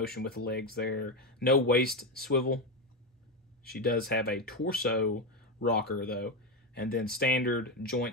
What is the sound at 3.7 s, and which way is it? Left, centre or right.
Speech, left.